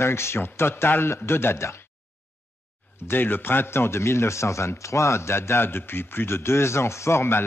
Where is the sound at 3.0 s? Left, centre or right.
Left.